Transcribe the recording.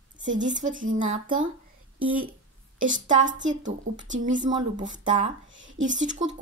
Седи светлината и е щастието, оптимизма, любовта и всичко, от